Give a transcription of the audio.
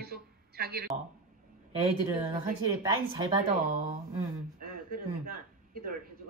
계속 자기를 애들은 확실히 빨리 잘 받아. 예, 그러니까 기도를 해주고.